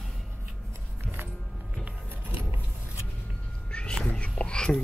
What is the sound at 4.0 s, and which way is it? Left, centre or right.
Whispering, left.